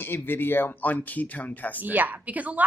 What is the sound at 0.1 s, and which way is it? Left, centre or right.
Speech, left.